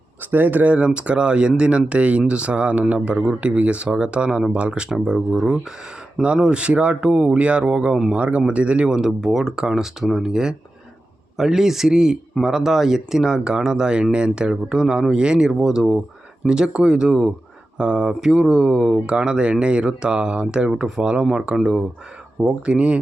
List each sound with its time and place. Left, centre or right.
0.2 s speech: right
0.7 s speech: right; by 10.2 s centre
10.2 s speech: centre